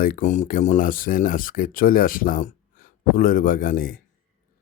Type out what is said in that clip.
আলাইকুম, কেমন আছেন? আজকে চলে আসলাম ফুলের বাগানে।